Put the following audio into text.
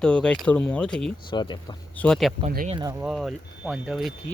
તો ગાઈસ, થોડું મોડું થઈ ગયું. 153. 153 થઈ અને હવે on the way.